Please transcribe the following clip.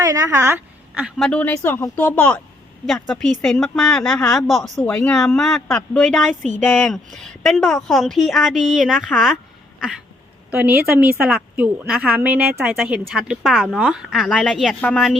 นะคะอ่ะมาดูในส่วนของตัวเบาะอยากจะ present มากๆนะคะ เบาะสวยงามมากตัดด้วยด้ายสีแดง เป็นเบาะของ TRD นะคะอ่ะตัวนี้จะมีสลักอยู่นะคะ ไม่แน่ใจจะเห็นชัดหรือเปล่าเนาะอ่ะรายละเอียดประมาณนี้